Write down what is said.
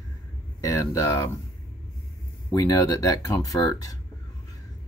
And we know that that comfort